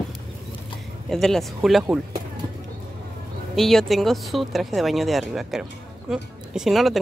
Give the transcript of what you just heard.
Es de las Hula Hool. Y yo tengo su traje de baño de arriba, creo. Y si no lo tengo.